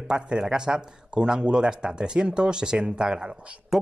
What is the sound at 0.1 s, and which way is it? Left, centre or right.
Speech, centre.